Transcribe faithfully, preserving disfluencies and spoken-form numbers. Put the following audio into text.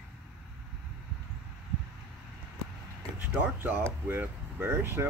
It starts off with very simple.